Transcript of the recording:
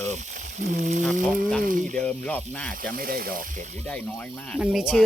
ม ถ้าเพาะซ้ำที่เดิมรอบหน้าจะไม่ได้ดอกเห็ดหรือได้น้อยมาก มันมีเชื้อ